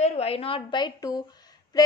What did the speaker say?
Y naught by 2.